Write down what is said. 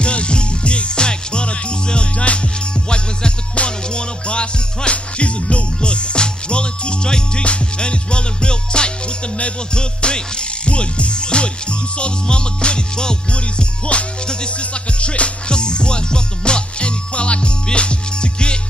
Cause you can get dank, but I do sell dank. White ones at the corner wanna buy some crank. He's a new looker, rolling two straight deep, and he's rolling real tight with the neighborhood pink. Woody, Woody, who sold his mama goodies, but Woody's a punk, cause he sits like a trick. Cause some boys roughed him up, and he cry like a bitch. To get